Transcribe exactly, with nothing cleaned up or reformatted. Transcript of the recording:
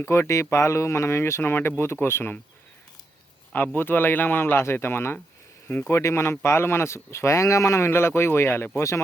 ఇంకోటి పాలు మనం ఏం చేస్తున్నామంటే బూతు కోస్తున్నాం. ఆ బూత్ వల్ల ఇలా మనం లాస్ అవుతామన్న. ఇంకోటి మనం పాలు మన స్వయంగా మనం ఇళ్ళకి పోయి పోయాలి. పోసే.